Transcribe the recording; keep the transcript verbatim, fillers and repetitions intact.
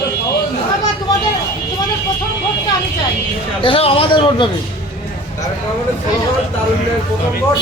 বাবা, তোমাদের তোমাদের প্রথম ভোটটা আমি চাই। এসব আমাদের ভোট পাবে।